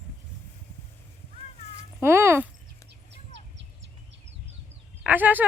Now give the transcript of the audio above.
আসো আসো।